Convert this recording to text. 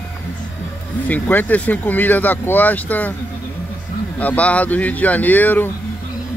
55 milhas da costa, a Barra do Rio de Janeiro.